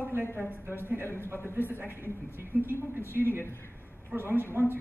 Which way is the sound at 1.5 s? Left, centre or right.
Right.